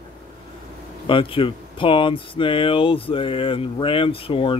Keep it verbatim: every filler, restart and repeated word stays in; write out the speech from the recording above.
Bunch of pond snails and ramshorn.